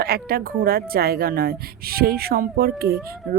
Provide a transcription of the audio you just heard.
একটা ঘোরার জায়গা নয়, সেই সম্পর্কে।